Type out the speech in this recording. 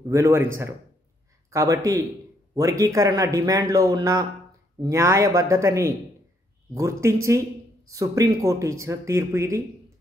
వెలువరించరు. కాబట్టి వర్గీకరణ డిమాండ్లో ఉన్న న్యాయబద్ధతని గుర్తించి సుప్రీంకోర్టు ఇచ్చిన తీర్పు ఇది.